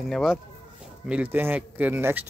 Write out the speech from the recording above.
धन्यवाद। मिलते हैं एक नेक्स्ट।